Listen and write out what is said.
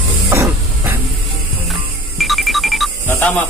Natama.